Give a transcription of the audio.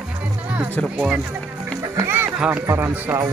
Di Cirebon, hamparan sawah.